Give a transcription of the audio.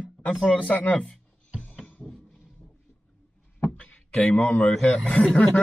And follow the sat nav. Game on, Rohit.